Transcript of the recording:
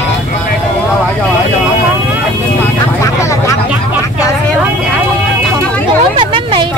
Bánh mì.